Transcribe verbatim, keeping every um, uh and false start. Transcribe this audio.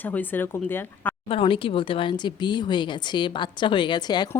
হয়েছে এরকম দেওয়ার। আবার অনেকেই বলতে পারেন যে বিয়ে হয়ে গেছে, বাচ্চা হয়ে গেছে, এখন।